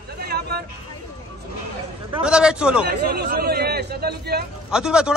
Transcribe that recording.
Shraddha, wait, solo. Atul भाई, थोड़ा।